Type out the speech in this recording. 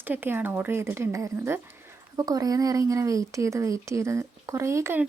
ഒക്കെയാണ് ഓർഡർ ചെയ്തിട്ടുണ്ടായിരുന്നത്. അപ്പോൾ കുറേ നേരം ഇങ്ങനെ വെയിറ്റ് ചെയ്ത് വെയിറ്റ് ചെയ്ത് കുറേ കഴിഞ്ഞിട്ട്.